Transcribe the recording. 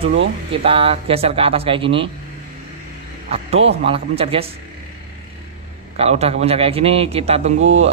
Dulu kita geser ke atas kayak gini. Aduh, malah kepencet guys. Kalau udah kepencet kayak gini, kita tunggu.